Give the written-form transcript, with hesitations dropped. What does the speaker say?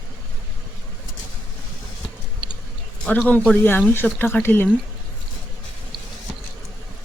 ওরকম করিয়া আমি সবটা কাটিলিম।